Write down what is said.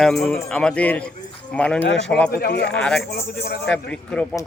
আমাদের মাননীয় সভাপতি আর একটা বৃক্ষরোপণ।